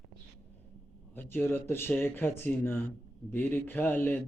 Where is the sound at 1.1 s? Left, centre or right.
Left.